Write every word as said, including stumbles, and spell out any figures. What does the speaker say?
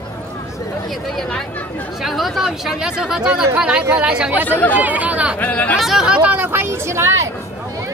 可以可以来，想合照，想原生合照的快来快来，想原生一起合照的，原生合照的快一起来。